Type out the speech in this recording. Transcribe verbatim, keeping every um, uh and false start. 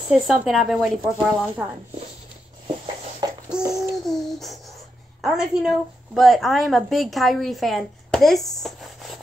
This is something I've been waiting for for a long time. I don't know if you know, but I am a big Kyrie fan. This